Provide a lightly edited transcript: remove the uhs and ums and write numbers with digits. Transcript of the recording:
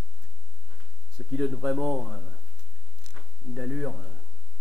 Ce qui donne vraiment une allure.